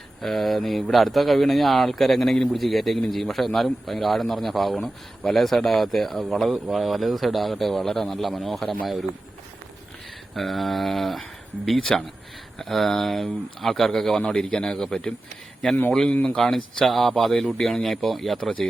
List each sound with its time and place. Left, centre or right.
0.2 s a man's voice: centre
10.3 s a man's voice: centre
14.2 s a man's voice: centre
16.4 s a man's voice: centre